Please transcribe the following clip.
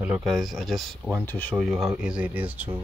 Hello guys, I just want to show you how easy it is to